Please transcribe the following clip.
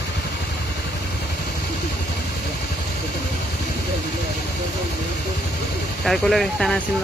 Calculo que están haciendo.